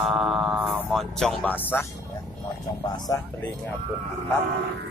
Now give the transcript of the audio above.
Moncong basah ya, moncong basah, telinga pun mantap.